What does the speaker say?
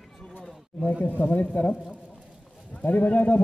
लेके सम्मानित करब। ताली बजा दो।